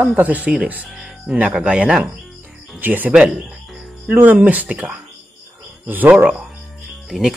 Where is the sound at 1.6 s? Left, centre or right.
Right.